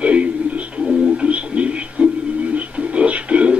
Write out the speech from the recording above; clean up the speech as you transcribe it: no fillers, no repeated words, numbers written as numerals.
Problem des Todes nicht gelöst und das stellt.